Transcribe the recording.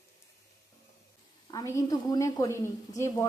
আমি কিন্তু গুনে করিনি, যে।